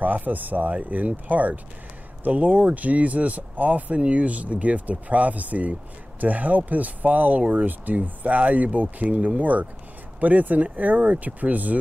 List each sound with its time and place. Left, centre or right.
0.0 s speech: right